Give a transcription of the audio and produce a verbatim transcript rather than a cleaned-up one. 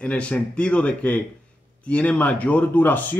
En el sentido de que tiene mayor duración.